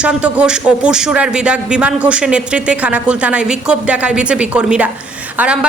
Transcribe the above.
সুশান্ত ঘোষ ও পুরশুড়ার বিধায়ক বিমান ঘোষের নেতৃত্বে খানাকুল থানায় বিক্ষোভ দেখায় বিজেপি কর্মীরা। আরামবাগ।